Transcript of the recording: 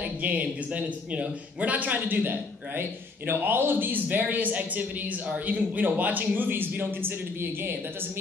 A game, because then it's, you know, we're not trying to do that, right? You know, all of these various activities are even, you know, watching movies we don't consider to be a game. That doesn't mean